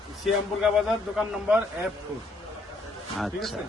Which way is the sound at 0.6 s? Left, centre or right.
Centre.